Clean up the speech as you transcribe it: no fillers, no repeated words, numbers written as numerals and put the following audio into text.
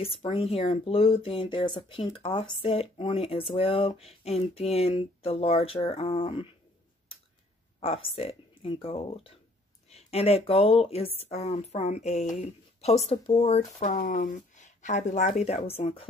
Spring here in blue, then there's a pink offset on it as well, and then the larger offset in gold. And that gold is from a poster board from Hobby Lobby that was on